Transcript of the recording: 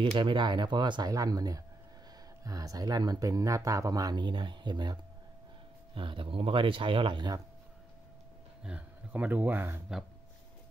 ก็ใช้ไม่ได้นะ เพราะว่าสายลั่นมันเนี่ย สายลั่นมันเป็นหน้าตาประมาณนี้นะ เห็นไหมครับ แต่ผมก็ไม่ค่อยได้ใช้เท่าไหร่นะครับ แล้วก็มาดูแบบ